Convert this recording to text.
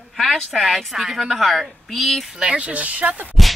Hashtag speaking from the heart. Be Fletcher. Erica, shut the.